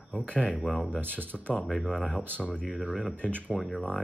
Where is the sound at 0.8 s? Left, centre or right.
Right.